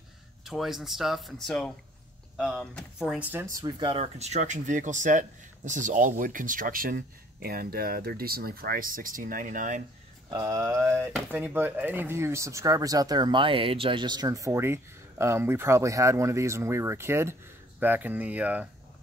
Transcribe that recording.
Toys and stuff. And so, for instance, we've got our construction vehicle set. This is all wood construction, and they're decently priced, $16.99. If any of you subscribers out there are my age, I just turned 40. We probably had one of these when we were a kid back in the